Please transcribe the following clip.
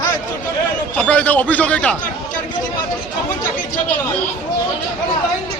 আপনার এটা অভিযোগ এটা? 4 কেজি 5 কেজি যখন যাকে ইচ্ছা বলা হয়।